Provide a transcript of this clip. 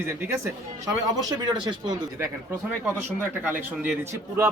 Design, ঠিক আছে? সবাই অবশ্যই ভিডিওটা শেষ পর্যন্ত দেখেন। প্রথমে কত সুন্দর একটা কালেকশন দিয়ে দিচ্ছি, পুরো।